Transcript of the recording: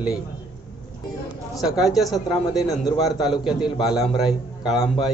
सकाळच्या सत्रामध्ये नंदुरबार तालुक्यातील बालामराई, काळांबा.